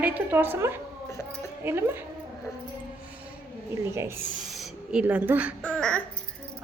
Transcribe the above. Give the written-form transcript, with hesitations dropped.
ಆಯಿತು, ತೋರ್ಸಮ್ಮ. ಇಲ್ಲಮ್ಮ, ಇಲ್ಲಿ ಗೈಸ್, ಇಲ್ಲೊಂದು.